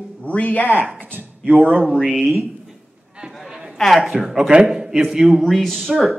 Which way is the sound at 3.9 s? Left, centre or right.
Centre.